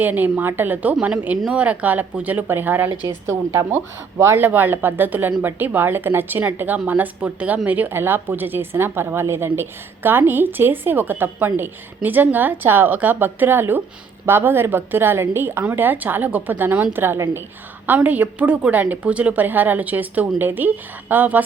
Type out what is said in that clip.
అనే మాటలతో మనం ఎన్నో రకాల పూజలు పరిహారాలు చేస్తూ ఉంటాము. వాళ్ళ వాళ్ళ పద్ధతులను బట్టి వాళ్ళకి నచ్చినట్టుగా మనస్ఫూర్తిగా మీరు ఎలా పూజ చేసినా పర్వాలేదండి. కానీ చేసే ఒక తప్పండి. నిజంగా ఒక భక్తురాలు, బాబాగారి భక్తురాలండి. ఆవిడ చాలా గొప్ప ధనవంతురాలండి. ఆవిడ ఎప్పుడూ కూడా అండి పూజలు పరిహారాలు చేస్తూ ఉండేది. ఫస్ట్.